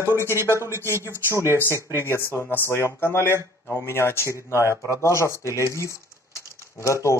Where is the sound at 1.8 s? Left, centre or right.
Left.